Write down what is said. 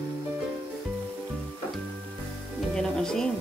Lagyan ng asin.